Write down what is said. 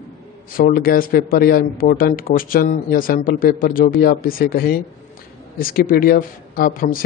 Sold gas paper या important question या sample paper, जो भी आप इसे कहें, इसकी PDF आप हमसे।